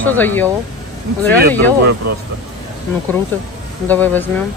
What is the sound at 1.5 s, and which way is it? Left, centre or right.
Speech, centre.